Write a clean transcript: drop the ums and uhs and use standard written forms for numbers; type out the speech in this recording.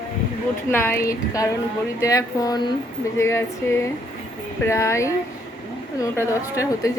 Good night, কারণ ঘড়িতে এখন বেজে গেছে প্রায় 9টা 10টা হতে।